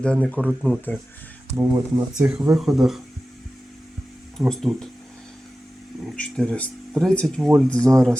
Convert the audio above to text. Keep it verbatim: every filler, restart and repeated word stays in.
Не коротнути. Бо от на цих виходах ось тут чотириста тридцять вольт зараз.